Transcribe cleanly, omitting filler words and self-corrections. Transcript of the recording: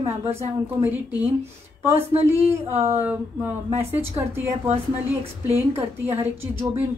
Members हैं उनको मेरी team personally message करती है, पर्सनली एक्सप्लेन करती है हर एक चीज़ जो भी।